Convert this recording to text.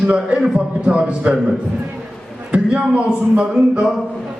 En ufak bir taviz vermedi. Dünya masumlarının da.